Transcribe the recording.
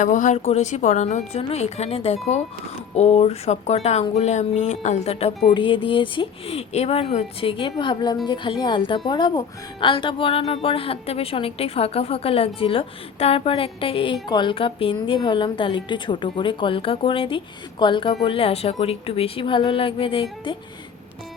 ব্যবহার করেছি পরানোর জন্য। এখানে দেখো ওর সবকটা আঙ্গুলে আমি আলতাটা পরিয়ে দিয়েছি। এবার হচ্ছে গিয়ে ভাবলাম যে খালি আলতা পরাবো। আলতা পরানোর পর হাতটা বেশ অনেকটাই ফাঁকা ফাঁকা লাগছিল। তারপর একটা এই কলকা পেন দিয়ে ভাবলাম তাহলে একটু ছোট করে কলকা করে দিই। কলকা করলে আশা করি একটু বেশি ভালো লাগবে দেখতে।